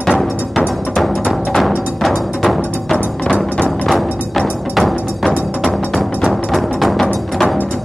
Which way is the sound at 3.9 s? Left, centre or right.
Centre.